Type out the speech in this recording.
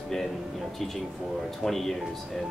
Been teaching for 20 years, and